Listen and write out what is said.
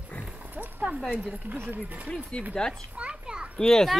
Co tam będzie? Taki duży wybieg. Tu nic nie widać. Tu jest.